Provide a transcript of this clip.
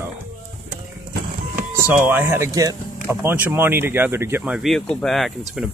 So I had to get a bunch of money together to get my vehicle back, and it's been a